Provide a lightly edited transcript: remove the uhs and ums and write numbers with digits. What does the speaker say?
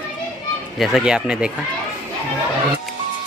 जैसा कि आपने देखा।